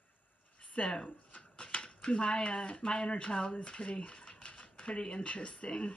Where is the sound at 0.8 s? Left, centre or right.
Left.